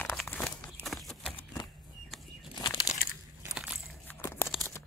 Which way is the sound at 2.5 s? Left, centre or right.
Centre.